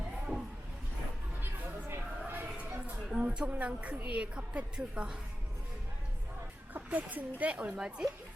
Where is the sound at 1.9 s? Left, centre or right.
Right.